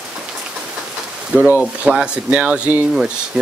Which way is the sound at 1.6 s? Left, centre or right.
Centre.